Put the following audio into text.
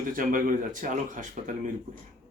Chamber করে যাচ্ছি আলোক হাসপাতাল মিরপুরে।